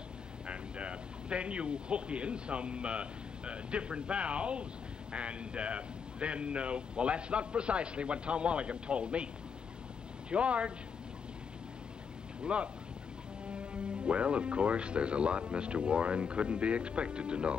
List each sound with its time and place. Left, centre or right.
0.5 s speech: right
10.3 s speech: right
12.5 s speech: right